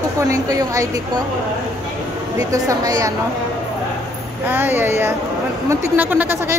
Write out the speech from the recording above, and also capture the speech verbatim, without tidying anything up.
Kukunin ko yung I D ko dito sa may ano. Ay, ay, ay. Muntik na ako nakasakay.